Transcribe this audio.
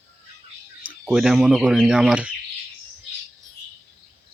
কইরা মনে করেন যে আমার।